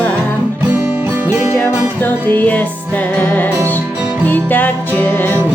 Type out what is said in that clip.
Nie wiedziałam, kto ty jesteś i tak cię.